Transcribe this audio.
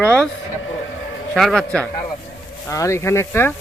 Cross ষাঁড় বাচ্চা। আর এখানে একটা।